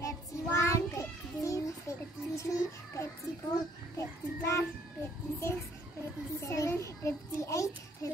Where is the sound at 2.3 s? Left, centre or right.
Left.